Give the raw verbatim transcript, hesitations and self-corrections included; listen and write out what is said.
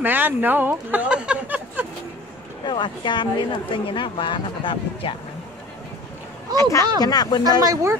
Man, no. ទៅអាចារ្យមានទិញណាបានប្រដាប់ចាក់ Oh, Mom, at my work.